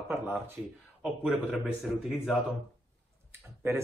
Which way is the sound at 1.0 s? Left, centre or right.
Centre.